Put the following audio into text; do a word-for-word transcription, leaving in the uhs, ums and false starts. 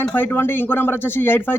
Nine five two అండి. ఇంకో number వచ్చేసి ఎయిట్ ఫైవ్.